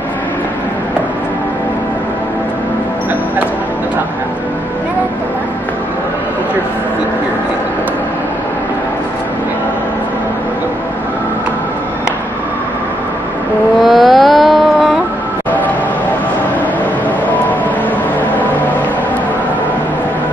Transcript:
That's the back, huh? Put your foot here, Katie. Okay. Go. Wow!